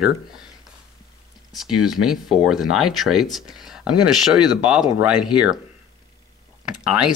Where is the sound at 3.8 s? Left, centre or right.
Left.